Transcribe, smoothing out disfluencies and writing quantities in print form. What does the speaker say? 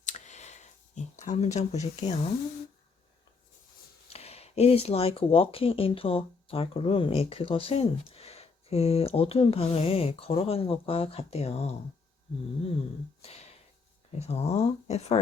예, 다음 문장 보실게요. It is like walking into a dark room. 예, 그것은 그 어두운 방을 걸어가는 것과 같대요. 그래서 at first.